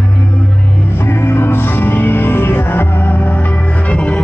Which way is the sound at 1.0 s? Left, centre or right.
Left.